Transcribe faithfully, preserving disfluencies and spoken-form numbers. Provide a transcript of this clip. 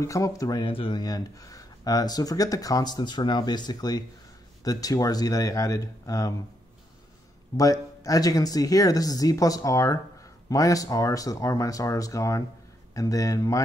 We come up with the right answer in the end. Uh, so forget the constants for now, basically, the two R Z that I added. Um, but as you can see here, this is z plus r minus r, so r minus r is gone, and then minus.